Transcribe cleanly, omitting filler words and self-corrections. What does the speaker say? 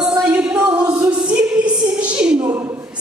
На єдного з усіх вісім жінок.